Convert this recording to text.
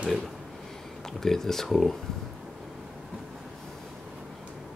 Okay, that's whole.